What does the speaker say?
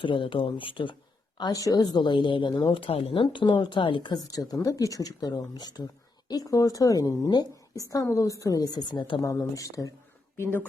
Avusturya'da doğmuştur. Ayşe Özdola ile evlenen Ortaylı'nın Tuna Ortaylı Kazıcı adında bir çocukları olmuştur. İlk ve orta öğrenimini İstanbul Avusturya Lisesi'nde tamamlamıştır.